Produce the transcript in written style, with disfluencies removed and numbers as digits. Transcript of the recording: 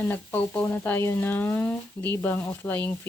Nagpaupaw na tayo ng libang o flying fish.